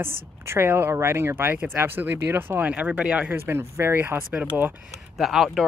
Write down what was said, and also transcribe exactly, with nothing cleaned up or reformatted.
Trail or riding your bike. It's absolutely beautiful, and everybody out here has been very hospitable. The outdoor